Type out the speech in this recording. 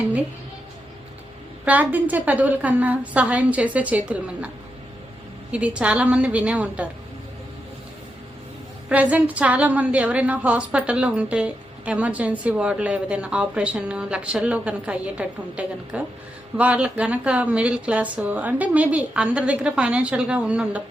అండి. ప్రార్థించే పెదవుల కన్నా సహాయం చేసే చేతులు మిన్న. ఇది చాలామంది వినే ఉంటారు. ప్రజెంట్ చాలామంది ఎవరైనా హాస్పిటల్లో ఉంటే, ఎమర్జెన్సీ వార్డులో ఏదైనా ఆపరేషన్ లక్షల్లో కనుక అయ్యేటట్టు ఉంటే కనుక, వాళ్ళకి గనక మిడిల్ క్లాస్ అంటే మేబీ అందరి దగ్గర ఫైనాన్షియల్గా ఉండి.